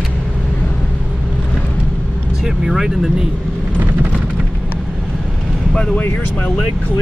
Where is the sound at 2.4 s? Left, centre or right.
Centre.